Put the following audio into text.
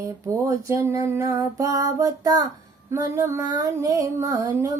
ભોજન ન ભાવતા મન માને મન.